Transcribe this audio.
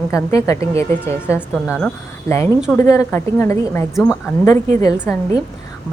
ఇంకంతే, కటింగ్ అయితే చేసేస్తున్నాను. లైనింగ్ చుడిదార్ కటింగ్ అనేది మ్యాక్సిమం అందరికీ తెలుసండి.